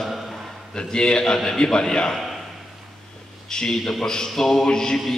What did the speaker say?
د دې ادبي بریا چې د پښتو ژبې.